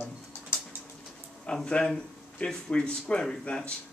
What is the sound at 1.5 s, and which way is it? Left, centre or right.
Speech, left.